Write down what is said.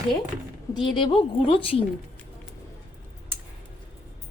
দিয়ে দেব গুঁড়ো চিনি।